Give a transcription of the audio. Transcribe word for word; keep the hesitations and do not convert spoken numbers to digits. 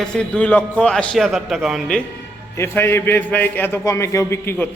দুই লক্ষ আশি হাজার টাকা only. FI ABS bike এত কমে কেউ বিক্রি করতে।